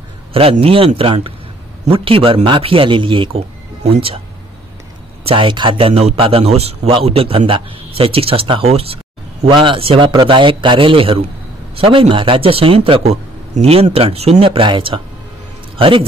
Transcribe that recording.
र नियन्त्रण मुठीभर माफियाले लिएको हुन्छ। चाहे खाद्यान्न उत्पादन होस् वा उद्योग धन्दा, शैक्षिक संस्था होस् वा सेवा प्रदायक कार्यालयहरू, सबैमा राज्य संयन्त्रको नियन्त्रण शून्य प्राय छ। हरेक।